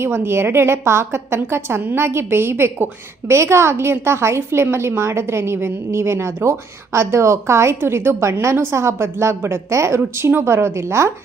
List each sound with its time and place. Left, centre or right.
0.0 s a woman's voice: right
3.3 s a woman's voice: right
10.0 s a woman's voice: right